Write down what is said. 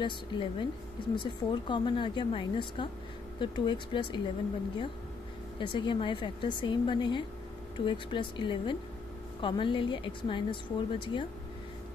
Plus 11, इसमें से 4 common आ गया माइनस का, तो 2x plus 11 बन गया। जैसे कि हमारे फैक्टर सेम बने हैं, 2x plus 11 common ले लिया, x minus 4 बच गया।